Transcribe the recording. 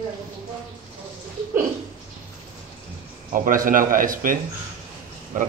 Operasional KSP.